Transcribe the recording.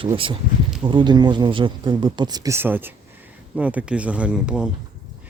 Грудень можна вже как бы подсписать. Ну, а такий загальний план.